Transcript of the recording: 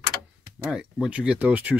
All right, once you get those two